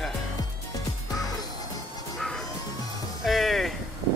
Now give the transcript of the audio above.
Hey.